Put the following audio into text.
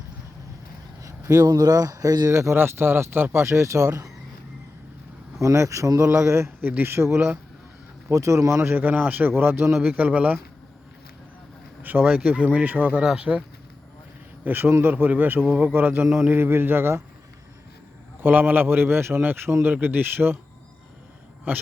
প্রিয় বন্ধুরা, এই যে দেখো রাস্তা, রাস্তার পাশে চর, অনেক সুন্দর লাগে এই দৃশ্যগুলা। প্রচুর মানুষ এখানে আসে ঘোরার জন্য বিকালবেলা, সবাইকে ফ্যামিলি সহকারে আসে এই সুন্দর পরিবেশ উপভোগ করার জন্য। নিরিবিল জায়গা, খোলামেলা পরিবেশ, অনেক সুন্দর একটি দৃশ্য।